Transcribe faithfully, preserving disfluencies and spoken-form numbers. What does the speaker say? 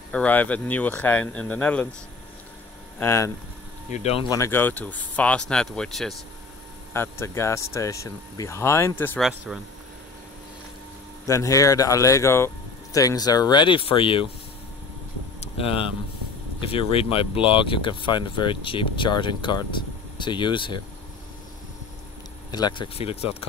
Arrive at Nieuwegein in the Netherlands and you don't want to go to Fastned, which is at the gas station behind this restaurant, then here the Allego things are ready for you. Um, if you read my blog, you can find a very cheap charging card to use here. electric felix dot com.